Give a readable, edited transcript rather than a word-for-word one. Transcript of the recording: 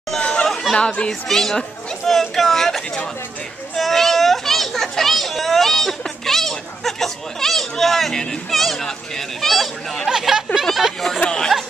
Navi's being a... Oh God! Hey, John. Hey. Hey. Guess what? Guess what? We're not canon. We're not canon. We're not canon. We are not.